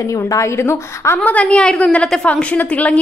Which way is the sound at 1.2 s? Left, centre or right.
Centre.